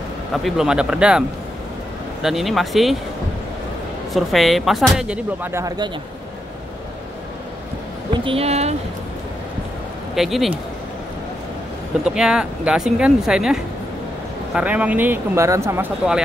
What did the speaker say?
Tapi belum ada peredam. Dan ini masih survei pasar ya, jadi belum ada harganya. Kuncinya kayak gini. Bentuknya nggak asing kan desainnya? Karena emang ini kembaran sama satu.